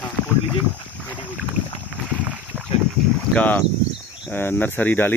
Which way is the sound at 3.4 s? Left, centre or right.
Left.